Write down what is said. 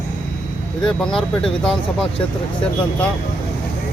ಇದೇ ಬಂಗಾರಪೇಟೆ ವಿಧಾನಸಭಾ ಕ್ಷೇತ್ರಕ್ಕೆ ಸೇರಿದಂಥ.